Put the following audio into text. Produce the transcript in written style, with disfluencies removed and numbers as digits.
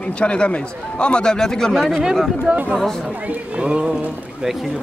İnkar edemeyiz. Ama devleti görmedik biz burada. Vekil.